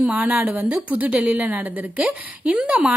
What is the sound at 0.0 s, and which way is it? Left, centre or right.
Speech, right.